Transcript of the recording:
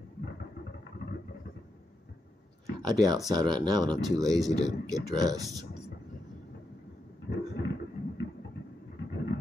I'd be outside right now, but I'm too lazy to get dressed.